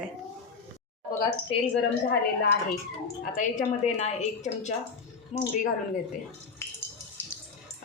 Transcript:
बघा, तेल गरम झालेलं आहे. आता याच्यामध्ये ना 1 चमचा मोहरी घालून घेते.